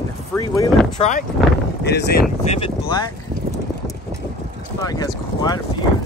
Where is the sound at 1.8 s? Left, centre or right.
Left.